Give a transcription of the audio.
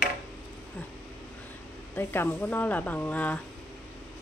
Tay cầm của nó là bằng.